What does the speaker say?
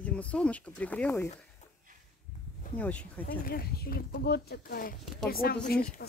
Видимо, солнышко пригрело их. Не очень хотят. Сегодня погода такая. Погода замечательная.